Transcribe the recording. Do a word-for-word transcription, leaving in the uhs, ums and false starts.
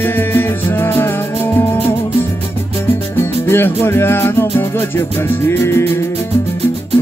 Vamos mergulhar no mundo de prazer.